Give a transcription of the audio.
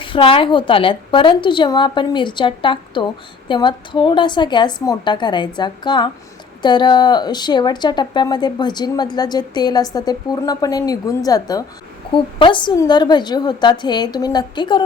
Fry होत आल्यात, परंतु जेव्हा आपण मिरच्या टाकतो तेव्हा थोडासा गॅस मोठा करायचा का, तर शेवटच्या टप्प्यामध्ये भजींमधलं जे तेल असतं ते पूर्णपणे निघून जातं. खूपच सुंदर भजी होतात हे, तुम्ही नक्की करून.